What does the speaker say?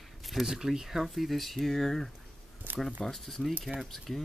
Physically healthy this year. Gonna bust his kneecaps again.